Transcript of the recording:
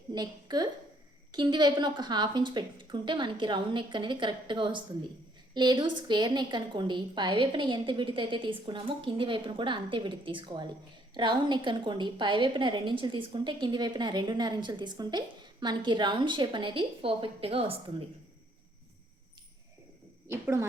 Neck కింది వైపున ఒక హాఫ్ ఇంచ్ పెట్టుకుంటే మనకి రౌండ్ నెక్ అనేది కరెక్ట్గా వస్తుంది. లేదు స్క్వేర్ నెక్ అనుకోండి, పై వైపున ఎంత విడత అయితే తీసుకున్నామో కింది వైపున కూడా అంతే విడత తీసుకోవాలి. రౌండ్ నెక్ అనుకోండి, పై వైపున 2 ఇంచులు తీసుకుంటే కింది వైపున 2.5 ఇంచులు తీసుకుంటే మనకి రౌండ్ షేప్ అనేది పర్ఫెక్ట్గా వస్తుంది. ఇప్పుడు.